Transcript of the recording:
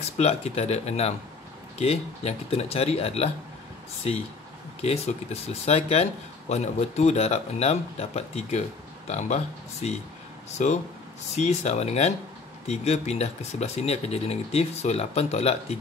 X pula kita ada 6. Okey, yang kita nak cari adalah C. Okey, so kita selesaikan 1 over 2 darab 6 dapat 3 tambah C. So C sama dengan 3 pindah ke sebelah sini akan jadi negatif. So 8 tolak 3.